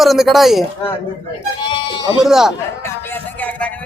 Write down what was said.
இந்த கடாயி அவர்தான்.